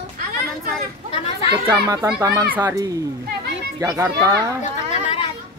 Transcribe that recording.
Taman Sari. Kecamatan Taman Sari, Jakarta. Jakarta Barat.